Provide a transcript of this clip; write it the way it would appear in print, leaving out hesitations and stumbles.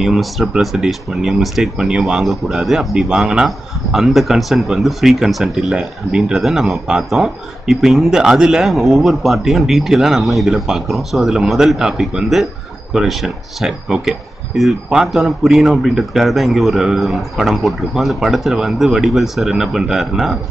Misrepresentation பண்ணியோ mistake பண்ணியோ வாங்கக்கூடாது. அப்படி வாங்கினா அந்த கன்சென்ட் வந்து ஃப்ரீ கன்சென்ட் இல்லை அப்படின்றத நம்ம பார்த்தோம். இப்போ இந்த அதில் ஒவ்வொரு பார்ட்டையும் டீட்டெயிலாக நம்ம இதில் பார்க்குறோம். ஸோ அதில் முதல் டாபிக் வந்து கொரேஷன். சரி, ஓகே. இது பார்த்தோன்னே புரியணும் அப்படின்றதுக்காக தான் இங்கே ஒரு படம் போட்டிருக்கோம். அந்த படத்தில் வந்து வடிவேல் சார் என்ன பண்ணுறாருன்னா,